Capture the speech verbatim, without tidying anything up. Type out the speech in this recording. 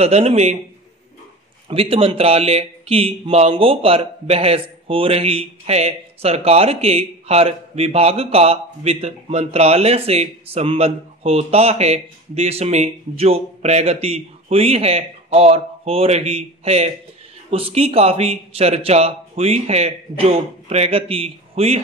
सदन में वित्त मंत्रालय की मांगों पर बहस हो रही है। सरकार के हर विभाग का वित्त मंत्रालय से संबंध होता है। देश में जो प्रगति हुई है और हो रही है उसकी काफ़ी चर्चा हुई है। जो प्रगति हुई।